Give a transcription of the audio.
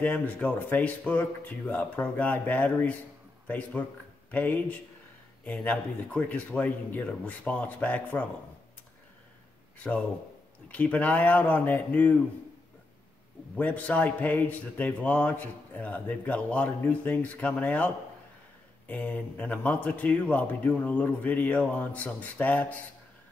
Them is go to Facebook, to ProGuide Batteries Facebook page, and that'll be the quickest way you can get a response back from them. So keep an eye out on that new website page that they've launched. They've got a lot of new things coming out, and in a month or two, I'll be doing a little video on some stats.